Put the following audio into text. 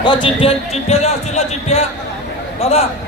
का चिठ्ठ्या, चिठ्ठ्या ज्या असतील ना चिठ्ठ्या दादा.